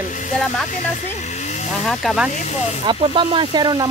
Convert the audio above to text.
De la máquina, sí. Ajá, cabal. Sí, ah, pues vamos a hacer una.